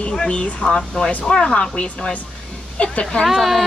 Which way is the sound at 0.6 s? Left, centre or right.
Centre.